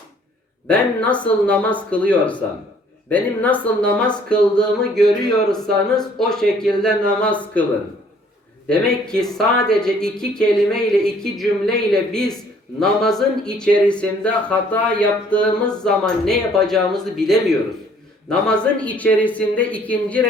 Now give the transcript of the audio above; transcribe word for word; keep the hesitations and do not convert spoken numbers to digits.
Ben nasıl namaz kılıyorsam, benim nasıl namaz kıldığımı görüyorsanız o şekilde namaz kılın. Demek ki sadece iki kelime ile iki cümle ile biz namazın içerisinde hata yaptığımız zaman ne yapacağımızı bilemiyoruz. Namazın içerisinde ikinci